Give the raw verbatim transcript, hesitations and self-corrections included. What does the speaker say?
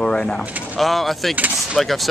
Right now? Uh, I think it's like I've said.